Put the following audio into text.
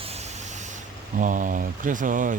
그래서.